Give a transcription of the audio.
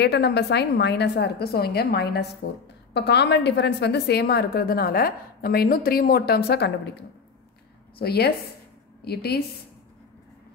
Greater number sign மைனஸாக இருக்குது. So இங்கே -4. இப்போ காமன் டிஃபரன்ஸ் வந்து சேமாக இருக்கிறதுனால நம்ம இன்னும் 3 மோர் டேர்ம்ஸாக கண்டுபிடிக்கணும். So yes, it is.